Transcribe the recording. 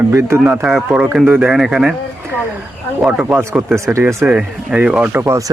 বিদ্যুৎ না থাকার পরও কিন্তু দেখেন এখানে অটো পালস করতেছে, ঠিক আছে। এই অটো পালসে।